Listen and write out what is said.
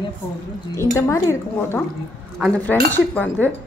இந்த மாதிரி இருக்கும்போது தான் அந்த ஃப்ரெண்ட்ஷிப் வந்து.